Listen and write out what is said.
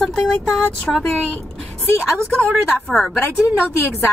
Something like that, strawberry. See, I was gonna order that for her, but I didn't know the exact